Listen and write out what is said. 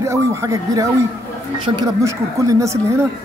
قوي وحاجه كبيرة قوي، عشان كده بنشكر كل الناس اللي هنا.